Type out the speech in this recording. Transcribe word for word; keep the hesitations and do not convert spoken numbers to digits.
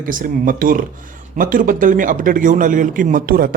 केसरी मथुर. मथुरबद्दल मी update घेऊन आलेलो की मथुर आता.